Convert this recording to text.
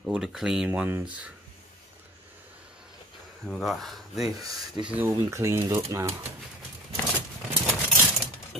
All the clean ones. And we've got this. This has all been cleaned up now.